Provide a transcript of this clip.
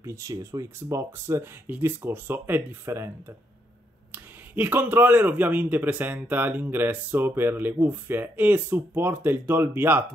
PC. Su Xbox il discorso è differente. Il controller ovviamente presenta l'ingresso per le cuffie e supporta il Dolby Atmos.